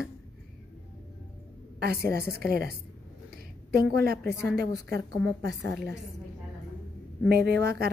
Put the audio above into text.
Hacia las escaleras. Tengo la presión de buscar cómo pasarlas. Me veo agarrada.